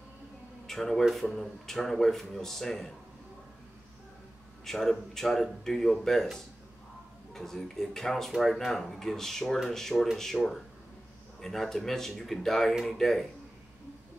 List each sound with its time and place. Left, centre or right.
0.7 s speech: centre
4.6 s speech: centre
7.3 s speech: centre